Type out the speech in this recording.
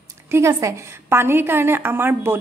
ঠিক আছে, পানীৰ কাৰণে আমাৰ।